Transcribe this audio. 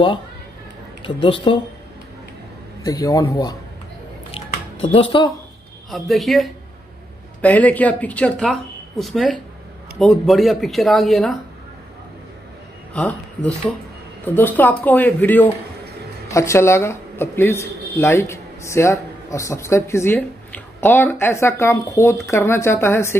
हुआ। तो दोस्तों देखिए ऑन हुआ। तो दोस्तों आप देखिए पहले क्या पिक्चर था उसमें बहुत बढ़िया पिक्चर आ गया ना। हाँ दोस्तों, तो दोस्तों आपको ये वीडियो अच्छा लगा तो please like, share और सब्सक्राइब कीजिए। और ऐसा काम खुद करना चाहता है।